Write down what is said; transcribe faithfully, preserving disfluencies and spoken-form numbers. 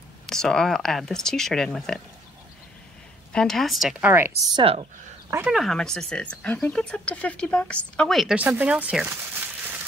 So I'll add this t-shirt in with it. Fantastic. All right, so I don't know how much this is. I think it's up to fifty bucks. Oh wait, there's something else here.